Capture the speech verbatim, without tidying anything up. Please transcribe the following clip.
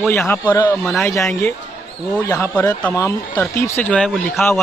वो यहाँ पर मनाए जाएंगे। वो यहाँ पर तमाम तरतीब से जो है वो लिखा हुआ।